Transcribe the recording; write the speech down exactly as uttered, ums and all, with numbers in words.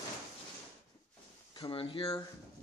Come in here.